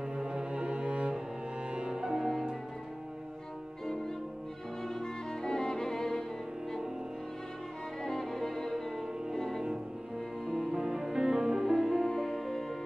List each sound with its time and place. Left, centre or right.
0.2 s cello: right
3.8 s music: centre
4.8 s violin: centre
8.0 s music: centre
10.4 s music: centre
12.1 s music: centre